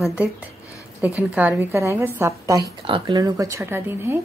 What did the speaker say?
संबंधित लेखन कार्य भी कराएंगे। साप्ताहिक आकलनों का छठा दिन है।